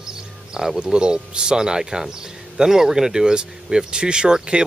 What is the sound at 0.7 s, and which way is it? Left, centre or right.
Speech, right.